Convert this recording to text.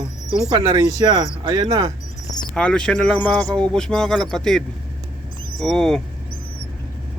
Tumuka na rin siya. Ayan na. Halos siya na lang makakaubos, mga kalapatid. Oo.